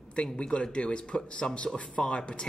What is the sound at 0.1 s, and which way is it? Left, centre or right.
Speech, left.